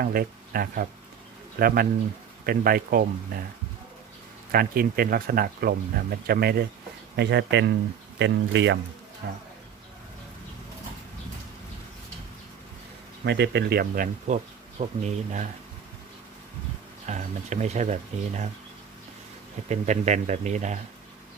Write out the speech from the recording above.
างเล็กนะครับ แล้วมันเป็นใบกลมนะ การกินเป็นลักษณะกลมนะมันจะไม่ใช่เป็นเหลี่ยมนะ ไม่ได้เป็นเหลี่ยมเหมือนพวกนี้นะ มันจะไม่ใช่แบบนี้นะครับ เป็นแบนๆแบบนี้นะ